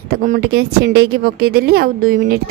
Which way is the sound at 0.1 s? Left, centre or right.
Right.